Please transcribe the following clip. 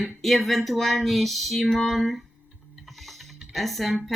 I ewentualnie Simon SMP.